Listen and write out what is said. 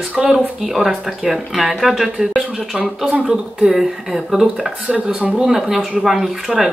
Z kolorówki oraz takie gadżety. Pierwszą rzeczą to są produkty, akcesoria, które są brudne, ponieważ używałam ich wczoraj.